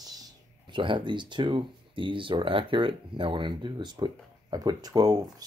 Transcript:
So I have these two. These are accurate. Now what I'm going to do is I put 12